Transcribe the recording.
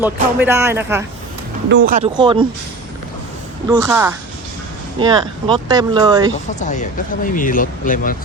รถเข้าไม่ได้นะคะ ดูค่ะทุกคน ดูค่ะ เนี่ย รถเต็มเลย ก็เข้าใจอ่ะ ก็ถ้าไม่มีรถอะไรมา